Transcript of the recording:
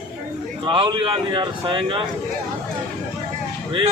రాహుల్ గాంధీ గారు స్వయంగా.